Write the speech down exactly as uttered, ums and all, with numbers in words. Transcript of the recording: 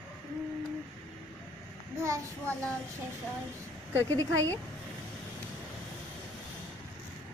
भैंस वाला एक्सरसाइज। करके दिखाइए।